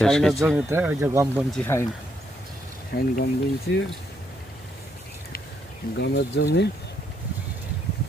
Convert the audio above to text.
শাইনের জমিতে ওই যে গম বুনছি, শাইন শাইন গম বুনছি, গমের জমি।